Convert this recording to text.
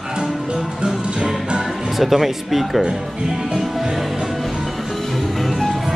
So ito may speaker.